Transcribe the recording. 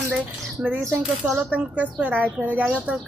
Me dicen que solo tengo que esperar, pero ya yo estoy.